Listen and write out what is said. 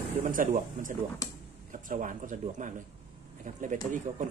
คือมันสะดวก ครับสว่านก็สะดวกมากเลย นะครับและแบตเตอรี่ก็ค่อน